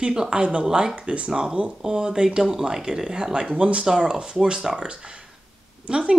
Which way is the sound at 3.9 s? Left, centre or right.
Right.